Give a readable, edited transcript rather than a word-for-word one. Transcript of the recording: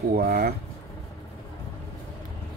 Của.